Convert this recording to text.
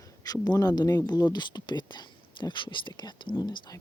Щоб можна до них було доступити. Так, щось таке, то ну не знаю.